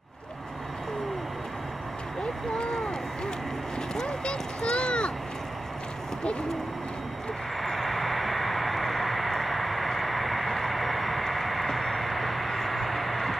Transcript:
Get up. Get up.